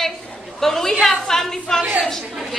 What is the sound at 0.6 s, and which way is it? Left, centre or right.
A woman's voice, centre.